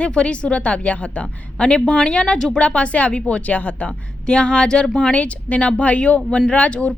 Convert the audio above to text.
ફરી સુરત આવ્યા હતા અને ભાણિયાના ઝૂંપડા પાસે આવી પહોંચ્યા હતા. ત્યાં હાજર ભાણેજ, તેના ભાઈઓ વનરાજ ઉર્ફ.